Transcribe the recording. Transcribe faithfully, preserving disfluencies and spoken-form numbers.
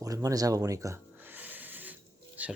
오랜만에 잡아보니까.